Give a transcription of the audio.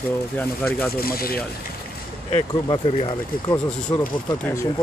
Che hanno caricato il materiale. Ecco il materiale, che cosa si sono portati via? Sono